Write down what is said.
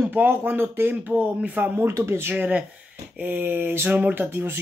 Un po' quando ho tempo, mi fa molto piacere e sono molto attivo sui